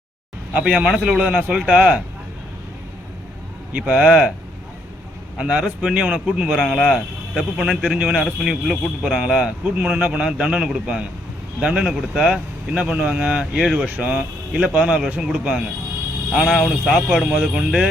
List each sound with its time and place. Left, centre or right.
0.5 s speech: centre
3.7 s speech: centre
5.4 s speech: centre
8.2 s speech: centre
13.8 s speech: right